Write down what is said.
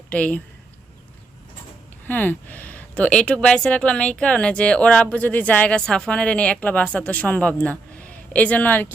একটাই। হ্যাঁ, তো এইটুক বাইসে রাখলাম এই কারণে যে ওর আব্বু যদি জায়গা সাফানের এনে একলা বাঁচা তো সম্ভব না, এই জন্য আর কি।